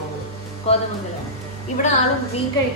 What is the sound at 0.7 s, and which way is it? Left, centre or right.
Speech, centre.